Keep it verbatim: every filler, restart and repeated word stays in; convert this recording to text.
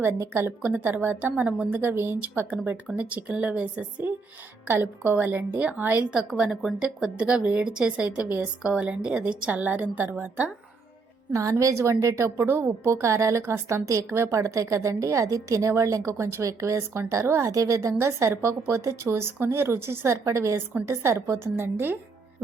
ఇవన్నీ కలుపుకున్న తర్వాత మనం ముందుగా వేయించి పక్కన పెట్టుకున్న చికెన్లో వేసేసి కలుపుకోవాలండి. ఆయిల్ తక్కువ అనుకుంటే కొద్దిగా వేడి చేసి అయితే వేసుకోవాలండి. అది చల్లారిన తర్వాత. నాన్ వెజ్ వండేటప్పుడు ఉప్పు కారాలు కాస్తంత ఎక్కువే పడతాయి కదండి, అది తినేవాళ్ళు ఇంకా కొంచెం ఎక్కువ వేసుకుంటారు. అదేవిధంగా సరిపోకపోతే చూసుకుని రుచి సరిపడి వేసుకుంటే సరిపోతుందండి.